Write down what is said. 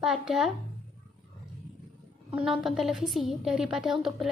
Pada menonton televisi daripada untuk.